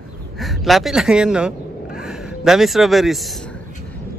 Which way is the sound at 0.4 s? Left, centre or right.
Centre.